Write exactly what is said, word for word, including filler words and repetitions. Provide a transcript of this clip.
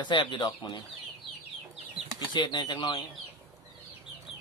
แซ่บอยู่ดอกมื้อนี้ พิเศษในจักหน่อย